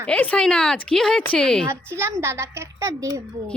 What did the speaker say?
এই সাইনাজ, কি হয়েছে? ভাবছিলাম দাদাকে একটা দেবো।